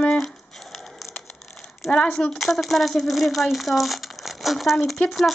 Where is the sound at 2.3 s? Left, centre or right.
Centre.